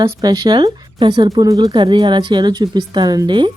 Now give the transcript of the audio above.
Special పెసర పునుగులు curry ఎలా చేయాలో చూపిస్తానండి.